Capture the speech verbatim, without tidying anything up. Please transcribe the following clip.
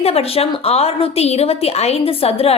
குறைந்தபட்சம் அறுநூத்தி இருபத்தி ஐந்து சதுர.